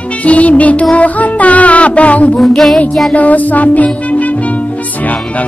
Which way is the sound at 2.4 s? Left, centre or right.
Centre.